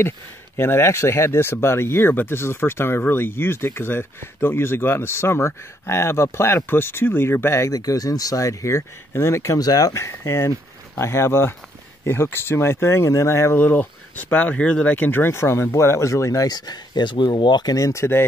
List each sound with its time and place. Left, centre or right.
0.6 s speech: left
7.8 s speech: left
9.6 s speech: left
13.6 s speech: left
17.7 s speech: left